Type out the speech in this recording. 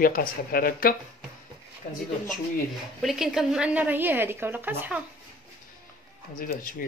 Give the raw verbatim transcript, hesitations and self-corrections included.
قاصحة بحال هكا كنزيدو واحد شوية ديال، ولكن كنظن ان راه هي هذيك ولا قاصحة. كنزيدو واحد شوية.